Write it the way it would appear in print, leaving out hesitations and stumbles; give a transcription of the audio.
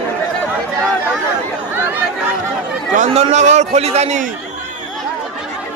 Chandannagar Khalishani.